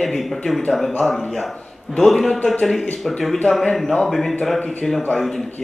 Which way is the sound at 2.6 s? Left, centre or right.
Centre.